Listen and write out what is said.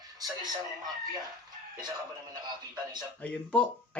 Sa isang mafia. Isa ka ba naman nakakita ng isang Ayun po.